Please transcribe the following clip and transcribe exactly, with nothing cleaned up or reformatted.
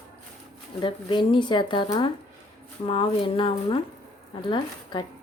இந்த வெந்நி சேர்த்தா தான் மாவு என்ன ஆகும்னா நல்லா கட்.